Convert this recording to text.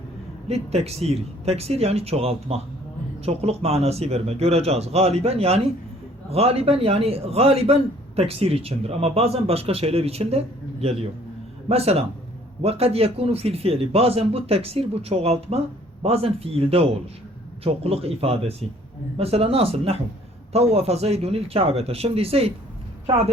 Lit teksiri. Teksir yani çoğaltma. Çokluk manası verme. Göreceğiz. Galiben yani galiben teksir içindir. Ama bazen başka şeyler için de geliyor. Mesela ve kad yekunu fil fi'li. Bazen bu teksir, bu çoğaltma bazen fiilde olur. Çokluk ifadesi. Mesela nasıl? Nahu. Tavvafa Zeydunil Ka'bete. Şimdi Zeyd Kabe.